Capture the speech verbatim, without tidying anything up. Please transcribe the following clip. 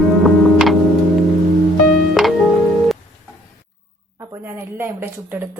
അപ്പോൾ ഞാൻ എല്ലാം ഇവിടെ ചുട്ടെടുത്ത്.